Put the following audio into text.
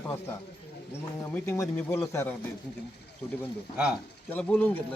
8 वाजता. मग मीटिंगमध्ये मी बोललो सर, तुमचे छोटे बंधू, त्याला बोलवून घेतलं.